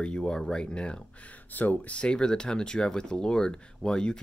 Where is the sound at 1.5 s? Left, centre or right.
Left.